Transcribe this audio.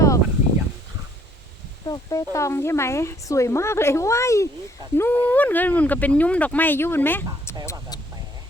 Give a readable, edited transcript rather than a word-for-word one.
ดอกเปตองใช่ไหม สวยมากเลยว้ายนู่นก็มันก็เป็นยุ่มดอกไม้อยู่เห็นไหม แปลว่ากระแส